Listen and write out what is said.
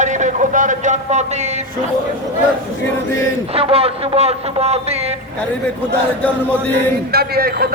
কারিবে খোদার জন্মদিন। শুভ খুশির দিন। শুভ শুভ শুভ দিন। কারিবে খোদার জন্মদিন। নবী খোদা।